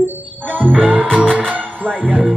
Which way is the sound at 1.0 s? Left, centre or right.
Left.